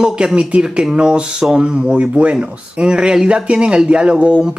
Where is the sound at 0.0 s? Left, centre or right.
Centre.